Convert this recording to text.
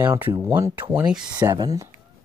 Down to 127.